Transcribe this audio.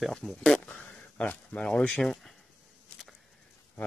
Bon, voilà. Mais alors le chien.